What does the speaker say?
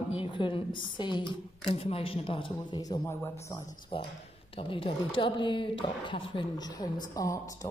You can see information about all of these on my website as well, www.catherinejonesart.